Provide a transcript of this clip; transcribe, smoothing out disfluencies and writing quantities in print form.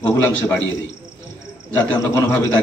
বহুলাংশে বাড়িয়ে দিই, যাতে আমরা কোনোভাবে।